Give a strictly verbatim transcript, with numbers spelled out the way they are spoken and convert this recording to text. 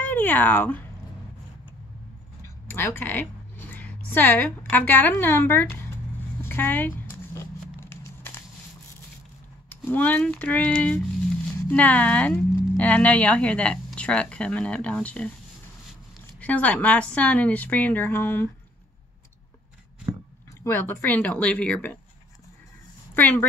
To y'all. Okay. So, I've got them numbered. Okay. One through nine. And I know y'all hear that truck coming up, don't you? Sounds like my son and his friend are home. Well, the friend don't live here, but friend